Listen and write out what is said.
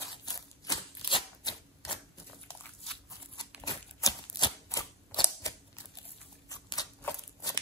(no speech)